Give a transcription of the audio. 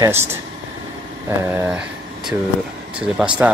Test to the Bastar.